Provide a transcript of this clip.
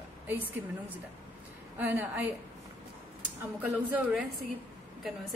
ꯑꯩ ꯁ꯭ꯀꯤꯟ ꯃꯅꯨꯡꯁꯤꯗ꯫ ꯑꯗꯨꯅ ꯑꯩ ꯑꯃꯨꯛꯀ ꯂꯧꯖꯔꯨꯔꯦ ꯁꯤꯒꯤ ꯀꯩꯅꯣꯁꯦ।